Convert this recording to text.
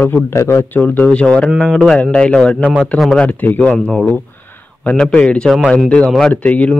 ഫുഡൊക്കെ വെച്ചു കൊടുത്തു. പക്ഷെ ഒരെണ്ണം അങ്ങോട്ട് വരണ്ടായില്ല, ഒരെണ്ണം മാത്രം നമ്മുടെ അടുത്തേക്ക് വന്നോളൂ. ഒരെണ്ണം പേടിച്ചാൽ എന്ത് നമ്മളടുത്തേക്ക്.